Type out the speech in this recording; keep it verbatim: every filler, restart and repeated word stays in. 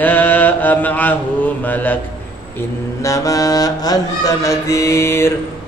Jaa ma'ahu malak innama anta nadhir.